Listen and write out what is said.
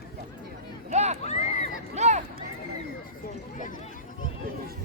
Леха! Леха!